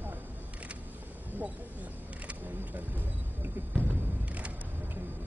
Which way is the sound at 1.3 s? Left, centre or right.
Right.